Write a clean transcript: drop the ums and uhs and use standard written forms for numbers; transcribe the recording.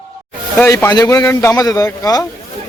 এই পাঞ্জাবিগুলো কেমন দাম আছে দাদা?